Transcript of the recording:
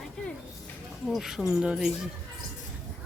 খুব সুন্দর এই যে।